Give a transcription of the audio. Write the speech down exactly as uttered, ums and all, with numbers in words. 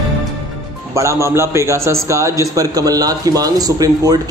बड़ा मामला पेगासस का, जिस पर कमलनाथ की मांग, सुप्रीम कोर्ट।